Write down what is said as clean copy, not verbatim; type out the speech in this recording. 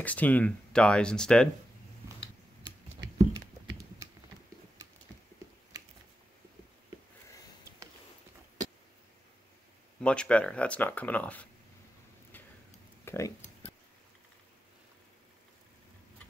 16 dies instead. Much better. That's not coming off. Okay.